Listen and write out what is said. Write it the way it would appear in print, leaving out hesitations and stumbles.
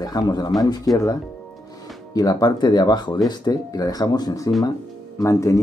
Dejamos de la mano izquierda y la parte de abajo de este y la dejamos encima, manteniendo.